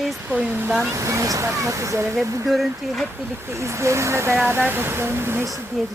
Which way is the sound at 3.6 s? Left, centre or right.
Right.